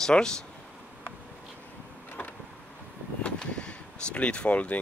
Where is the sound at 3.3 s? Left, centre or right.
Left.